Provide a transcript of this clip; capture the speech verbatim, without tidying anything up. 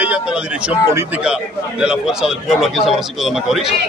Ante la dirección política de la Fuerza del Pueblo aquí en San Francisco de Macorís.